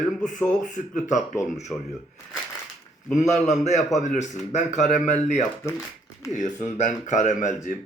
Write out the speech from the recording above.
Bu soğuk sütlü tatlı olmuş oluyor. Bunlarla da yapabilirsiniz. Ben karamelli yaptım. Biliyorsunuz ben karamelciyim.